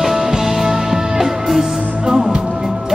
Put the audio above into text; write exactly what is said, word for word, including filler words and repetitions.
This own.